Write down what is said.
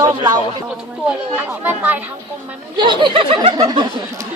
เรา ทุกตัวเลย อันนี้มันตายทั้งกลมไหมมัน